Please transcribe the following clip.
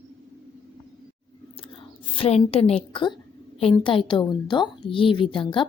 Front neck ఎంత అయితే ఉందో ఈ విధంగా.